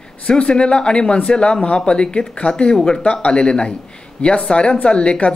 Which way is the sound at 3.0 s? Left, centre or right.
Left.